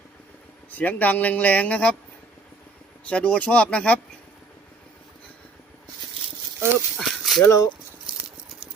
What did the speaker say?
เสียงดังแรงๆนะครับ ชะโดชอบนะครับ เออเดี๋ยวเรา